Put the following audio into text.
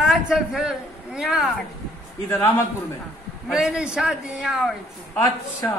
अच्छा, फिर यहाँ इधर अहमदपुर में। मेरी शादी यहाँ हुई थी। अच्छा।